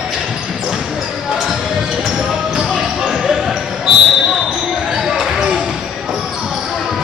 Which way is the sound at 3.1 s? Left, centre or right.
Centre.